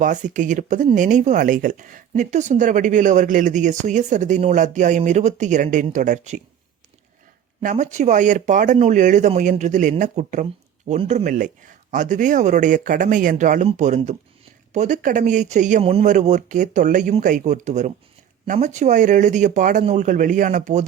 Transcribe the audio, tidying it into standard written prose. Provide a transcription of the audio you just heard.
வாசிக்க இருப்பது நினைவு அலைகள். நித்த சுந்தர வடிவேலு அவர்கள் எழுதிய சுயசரிதை நூல் அத்தியாயம் 22 தொடர்ச்சி. நமச்சிவாயர் பாடநூல் எழுத முயன்றதில் என்ன குற்றம்? ஒன்றுமில்லை. அதுவே அவருடைய கடமை என்றாலும் பொருந்தும். பொதுக்கடமையை செய்ய முன்வருவோர்க்கே தொல்லையும் கைகோர்த்து வரும். நமச்சிவாயர் எழுதிய பாடநூல்கள் வெளியான போது